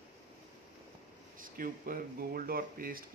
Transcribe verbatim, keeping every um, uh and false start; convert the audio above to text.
इसके ऊपर गोल्ड और पेस्ट।